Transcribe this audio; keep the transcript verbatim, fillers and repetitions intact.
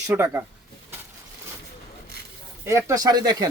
টাকা। এই একটা শাড়ি দেখেন।